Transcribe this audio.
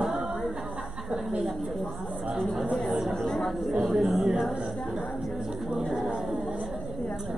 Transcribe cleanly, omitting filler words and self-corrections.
Made up.